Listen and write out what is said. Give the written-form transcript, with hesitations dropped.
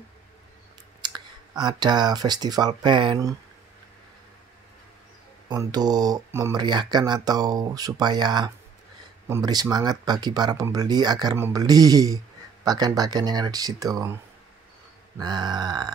Ada festival band untuk memeriahkan atau supaya memberi semangat bagi para pembeli agar membeli pakaian-pakaian yang ada di situ. Nah.